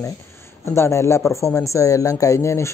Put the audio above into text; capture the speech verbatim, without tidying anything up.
എന്താണ് എല്ലാ പെർഫോമൻസ് എല്ലാം കഴിഞ്ഞതിന്.